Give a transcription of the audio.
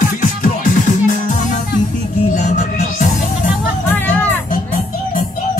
Di ko na mapipigilan.